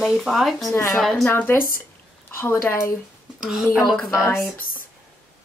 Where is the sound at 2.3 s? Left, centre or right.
Left.